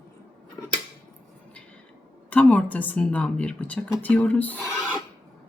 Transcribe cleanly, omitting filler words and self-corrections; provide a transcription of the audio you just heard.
Tam ortasından bir bıçak atıyoruz.